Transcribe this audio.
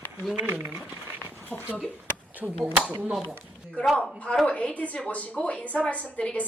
문 열렸는데? 갑자기? 저기 왼쪽. 오나 봐. 그럼 바로 에이티즈 모시고 인사 말씀드리겠습니다.